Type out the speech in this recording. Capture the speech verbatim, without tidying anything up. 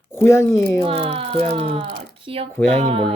고양이에요. 고양이. 우와, 귀엽다. 고양이 몰라.